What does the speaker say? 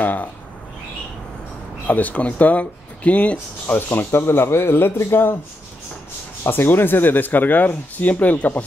A desconectar aquí, a desconectar de la red eléctrica. Asegúrense de descargar siempre el capacitor.